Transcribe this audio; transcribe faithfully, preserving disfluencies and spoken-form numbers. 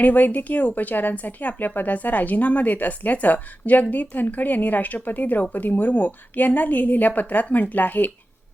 आणि वैद्यकीय उपचारांसाठी आपल्या पदाचा राजीनामा देत असल्याचं जगदीप धनखड यांनी राष्ट्रपती द्रौपदी मुर्मू यांना लिहिलेल्या पत्रात म्हटलं आहे.